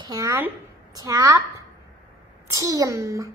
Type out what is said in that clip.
Can, tap, team.